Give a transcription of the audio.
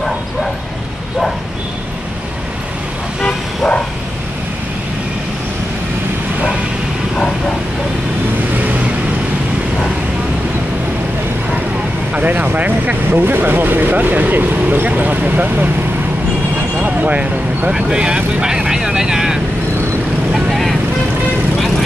Ở đây là họ bán đủ các loại hộp ngày Tết nha anh chị, đủ các loại hộp ngày Tết luôn. Có hộp quà rồi ngày Tết. Anh Huy bán nãy ở đây nè.